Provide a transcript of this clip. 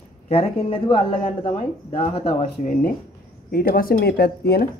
කැරකෙන්නේ නැතුව අල්ලගන්න තමයි 17 අවශ්‍ය වෙන්නේ. ඊට පස්සේ මේ පැත්ත තියෙන.